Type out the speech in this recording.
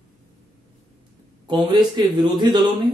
कांग्रेस के विरोधी दलों ने।